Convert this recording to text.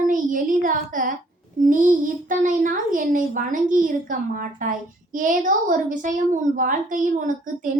எளிதாக நீ இத்தனை நாள் என்னை வணங்கி இருக்க மாட்டாய். ஏதோ ஒரு விஷயம் உன் வாழ்க்கையில் உனக்கு.